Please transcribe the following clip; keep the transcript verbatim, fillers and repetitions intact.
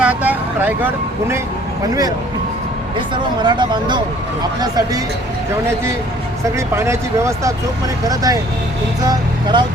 आता रायगड, पुणे, पनवेल हे सर्व मराठा बांधव आपल्यासाठी जेवणाची सगळी पाण्याची व्यवस्था चोखपणे करत आहे. तुमचं कराव.